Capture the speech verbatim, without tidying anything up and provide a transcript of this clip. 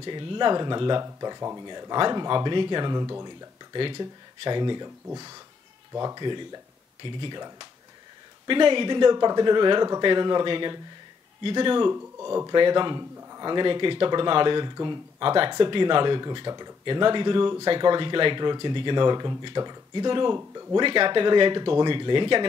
എല്ലാവരും നല്ല പെർഫോമിംഗ് ആയിരുന്നു. ആരും അഭിനയിക്കുകയാണെന്നും തോന്നിയില്ല. പ്രത്യേകിച്ച് ഷെയ്ൻ നിഗം, ഉഫ്, വാക്കുകളില്ല, കിടുക്കിക്കളഞ്ഞു. പിന്നെ ഇതിന്റെ പടത്തിന്റെ ഒരു വേറൊരു പ്രത്യേകത എന്ന് പറഞ്ഞു കഴിഞ്ഞാൽ, ഇതൊരു പ്രേതം അങ്ങനെയൊക്കെ ഇഷ്ടപ്പെടുന്ന ആളുകൾക്കും അത് അക്സെപ്റ്റ് ചെയ്യുന്ന ആളുകൾക്കും ഇഷ്ടപ്പെടും. എന്നാൽ ഇതൊരു സൈക്കോളജിക്കലായിട്ട് ചിന്തിക്കുന്നവർക്കും ഇഷ്ടപ്പെടും. ഇതൊരു ഒരു കാറ്റഗറി ആയിട്ട് തോന്നിയിട്ടില്ല എനിക്കങ്ങനെ.